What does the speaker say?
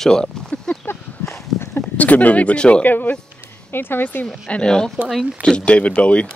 Chill out. It's a good movie, but chill out. Anytime I see an owl flying. Just David Bowie.